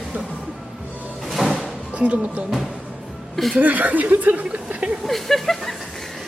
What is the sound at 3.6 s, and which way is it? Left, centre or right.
Speech, right.